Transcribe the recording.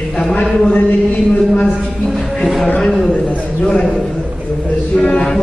El tamaño del equino es más chiquito que el tamaño de la señora que ofreció.